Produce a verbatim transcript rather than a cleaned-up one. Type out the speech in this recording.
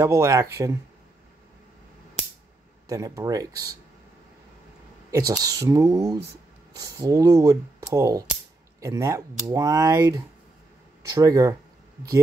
Double action, then it breaks. It's a smooth, fluid pull, and that wide trigger gives